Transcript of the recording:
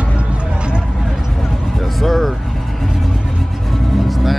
Yes, sir. This thing.